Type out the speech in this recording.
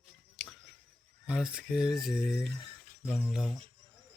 আজকের যে বাংলা।